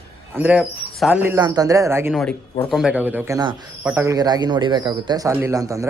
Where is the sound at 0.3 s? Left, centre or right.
Centre.